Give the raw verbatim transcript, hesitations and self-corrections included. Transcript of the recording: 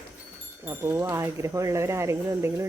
അപ്പോൾ ആഗ്രഹമുള്ളവരാരെങ്കിലും എന്തെങ്കിലും.